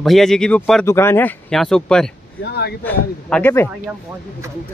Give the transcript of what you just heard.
भैया जी की भी ऊपर दुकान है, यहाँ से ऊपर आगे पे।